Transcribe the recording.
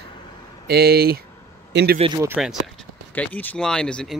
a individual transect. Okay, each line is an